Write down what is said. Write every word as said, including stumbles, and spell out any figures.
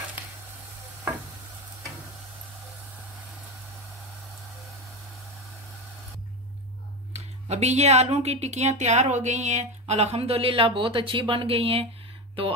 अभी ये आलू की टिक्कियाँ तैयार हो गई हैं, अल्हम्दुलिल्लाह बहुत अच्छी बन गई हैं। तो।